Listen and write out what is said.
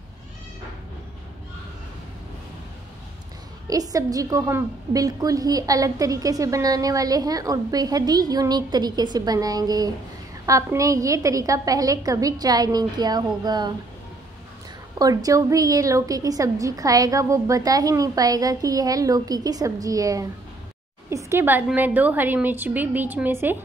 इस सब्जी को हम बिल्कुल ही अलग तरीके से बनाने वाले हैं और बेहद ही यूनिक तरीके से बनाएंगे। आपने ये तरीका पहले कभी ट्राई नहीं किया होगा और जो भी ये लौकी की सब्जी खाएगा वो बता ही नहीं पाएगा कि यह लौकी की सब्जी है। इसके बाद मैं 2 हरी मिर्च भी बीच में से